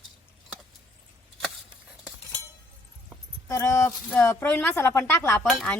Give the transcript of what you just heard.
तर प्रवीण मसाला पण टाकला आपण. आणि